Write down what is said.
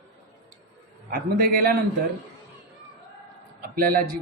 आतमध्ये गेल्यानंतर आपल्याला जी